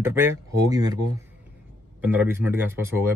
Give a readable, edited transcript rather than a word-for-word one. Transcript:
पे होगी मेरे को 15-20 मिनट के आसपास हो गए।